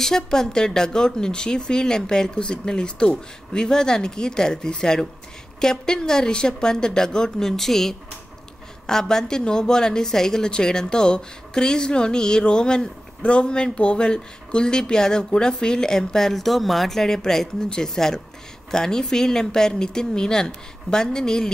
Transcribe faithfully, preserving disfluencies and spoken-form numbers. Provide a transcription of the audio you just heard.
Rishabh Pant dugout నుంచి field ఎంపైర్కు signal ఇస్తూ వివాదానికి తెరతీశాడు. కెప్టెన్గా రిషబ్ పంత్ డగౌట్ నుంచి ఆ బంతి నోబాల్ అని సైగలు చేయడంతో క్రీజ్లోని Roman Rovman Powell, Kuldeep Yadav కూడా ఫీల్డ్ ఎంపైర్లతో మాట్లాడే ప్రయత్నం చేశారు. కానీ ఫీల్డ్ ఎంపైర్ నితిన్ మీనన్ బంతిని.